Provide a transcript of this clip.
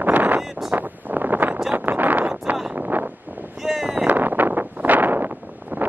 We're gonna eat, we're gonna jump in the water. Yeah.